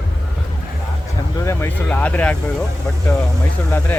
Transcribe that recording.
ಚಂದುದೇ ಮೈಸೂರಲ್ಲಿ ಆದರೆ ಆಗಬೇಕು, ಬಟ್ ಮೈಸೂರಲ್ಲಾದರೆ.